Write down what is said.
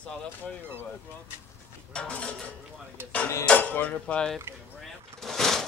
Saw that for you or what? We need a quarter pipe.